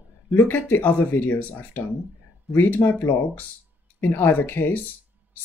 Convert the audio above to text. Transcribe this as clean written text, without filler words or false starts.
Look at the other videos I've done, read my blogs, in either case.